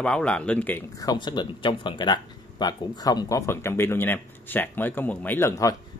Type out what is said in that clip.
Báo là linh kiện không xác định trong phần cài đặt và cũng không có phần trăm pin luôn nha anh em. Sạc mới có mười mấy lần thôi.